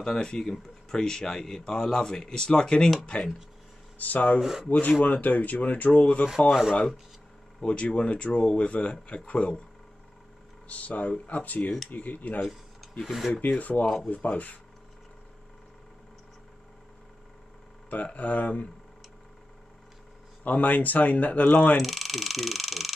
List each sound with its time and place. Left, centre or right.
0.0 s speech: centre
4.0 s speech: left
4.4 s speech: centre
4.6 s speech: left
5.9 s speech: left
7.6 s speech: left
10.7 s speech: left
12.4 s rub: centre
13.3 s speech: left
18.1 s speech: left
20.4 s speech: left
21.7 s alarm: centre